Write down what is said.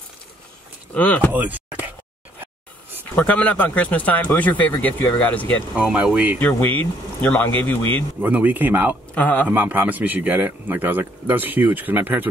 Holy We're coming up on Christmas time. What was your favorite gift you ever got as a kid? Oh, my Wii. Your weed? Your mom gave you weed? When the Wii came out, my mom promised me she'd get it. That was huge because my parents would